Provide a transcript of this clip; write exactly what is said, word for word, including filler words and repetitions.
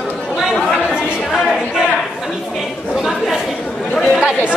お前の。